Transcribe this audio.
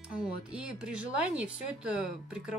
Вот. И при желании все это